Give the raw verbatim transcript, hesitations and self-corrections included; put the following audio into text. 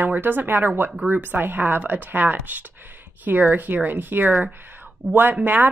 Where it doesn't matter what groups I have attached here, here, and here. What matters